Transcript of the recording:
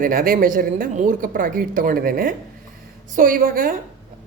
ಅದೇ ಮೆಷರಿಂದ 3 ಕಪ್ ರಾಗಿ ಹಿಟ್ಟು ತೊಗೊಂಡಿದ್ದೇನೆ. ಸೊ ಇವಾಗ.